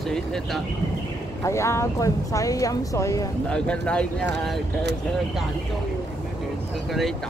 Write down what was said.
水都得。係啊，佢唔使飲水啊。唔係佢嚟啊，佢間中佢你。